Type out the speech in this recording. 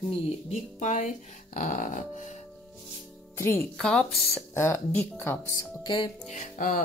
Me big pie, 3 cups, big cups, okay.